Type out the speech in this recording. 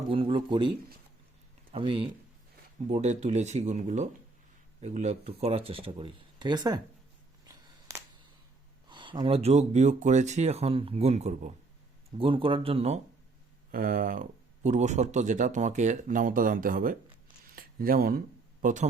গুণগুলো করি, আমি বোর্ডে তুলেছি গুণগুলো, এগুলো একটু করার চেষ্টা করি, ঠিক আছে? আমরা যোগ বিয়োগ করেছি, এখন গুণ করব। গুণ করার জন্য পূর্ব শর্ত যেটা, তোমাকে নামতা জানতে হবে। যেমন প্রথম।